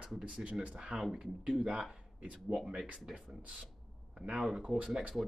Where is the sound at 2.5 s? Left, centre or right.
Centre.